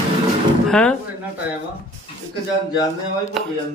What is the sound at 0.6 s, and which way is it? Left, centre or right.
Speech, centre.